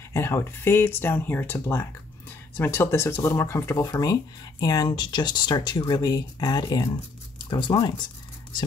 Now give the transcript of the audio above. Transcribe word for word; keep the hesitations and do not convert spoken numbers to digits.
And how it fades down here to black. So I'm gonna tilt this so it's a little more comfortable for me and just start to really add in those lines. So